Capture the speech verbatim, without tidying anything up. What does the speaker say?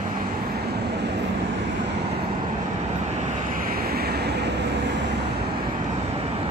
(no speech)